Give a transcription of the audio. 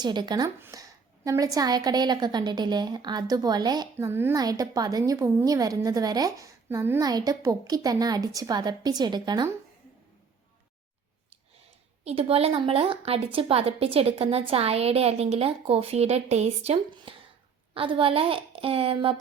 എടുക്കണം. നമ്മൾ ചായക്കടയിലൊക്കെ കണ്ടിട്ടില്ലേ, അതുപോലെ നന്നായിട്ട് പതഞ്ഞ് പൊങ്ങി വരുന്നത് വരെ നന്നായിട്ട് പൊക്കി തന്നെ അടിച്ച് പതപ്പിച്ചെടുക്കണം. ഇതുപോലെ നമ്മൾ അടിച്ച് പതപ്പിച്ചെടുക്കുന്ന ചായയുടെ അല്ലെങ്കിൽ കോഫിയുടെ ടേസ്റ്റും അതുപോലെ.